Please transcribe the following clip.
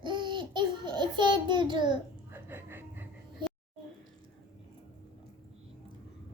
Şey.